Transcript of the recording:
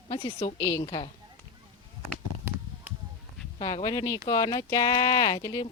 มันสิสุกเองค่ะ ฝากไว้เท่านี้ก่อนเนาะจ้า อย่าลืม